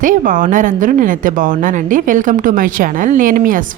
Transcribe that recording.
బాగున్నారు అందరూ? నేనైతే బాగున్నానండి. Welcome to my channel. నేను మీ.